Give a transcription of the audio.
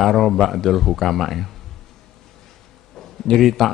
Ba'dul hukama ya. Nyerita.